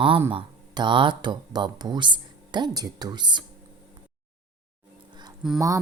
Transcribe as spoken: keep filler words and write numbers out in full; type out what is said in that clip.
Мама, тато, бабусь та дідусь. Мама.